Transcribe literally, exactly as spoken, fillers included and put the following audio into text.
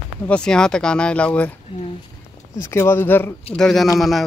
बस यहाँ तक आना अलाउ है, इसके बाद उधर उधर जाना मना है।